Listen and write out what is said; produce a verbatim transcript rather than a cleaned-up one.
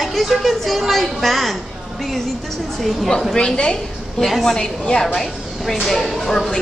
I guess you can say like band because it doesn't say here. but What, Green like- Day? Blink Yes. one eighty. Yeah, right? Green Day or Blink.